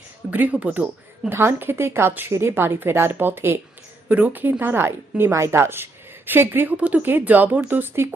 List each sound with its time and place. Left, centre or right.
0.3 s speech: right
1.3 s a woman's voice: right
6.7 s speech: centre
7.0 s a woman's voice: right